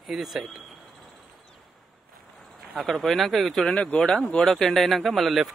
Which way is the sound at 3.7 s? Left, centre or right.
Centre.